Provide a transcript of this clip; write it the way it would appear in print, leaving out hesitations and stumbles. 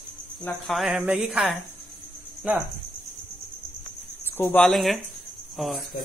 ना खाए हैं, मैगी खाए हैं ना, इसको उबालेंगे और।